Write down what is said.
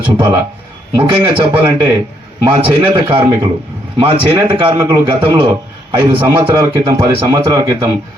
చూపాలా. ముఖ్యంగా చెప్పాలంటే మా చేనేత కార్మికులు గతంలో 5 సంవత్సరాల క్రితం, 10 సంవత్సరాల క్రితం.